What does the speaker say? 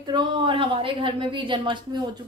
और हमारे घर में भी जन्माष्टमी हो चुकी।